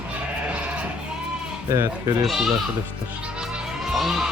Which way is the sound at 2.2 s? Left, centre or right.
Centre.